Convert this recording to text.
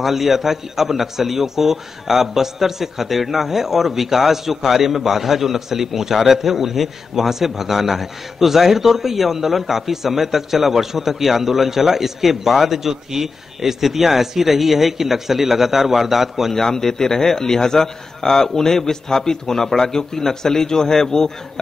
मान लिया था कि अब नक्सलियों को बस्तर से खदेड़ना है और विकास जो कार्य में बाधा जो नक्सली पहुंचा रहे थे उन्हें वहां से भगाना है। तो जाहिर तौर पे यह आंदोलन काफी समय तक चला, वर्षों तक ये आंदोलन चला। इसके बाद जो थी स्थितियां ऐसी रही है कि नक्सली लगातार वारदात को अंजाम देते रहे, लिहाजा उन्हें विस्थापित होना पड़ा, क्योंकि नक्सली जो है वो